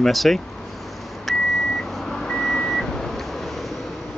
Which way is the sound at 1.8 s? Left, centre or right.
Centre.